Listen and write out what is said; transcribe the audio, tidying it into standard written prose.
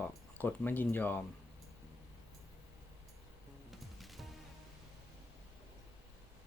กดไม่ยินยอม